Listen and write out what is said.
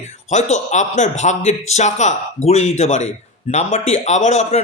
হয়তো আপনার ভাগ্যের চাকা ঘুরিয়ে দিতে পারে। নাম্বারটি আবারও আপনার।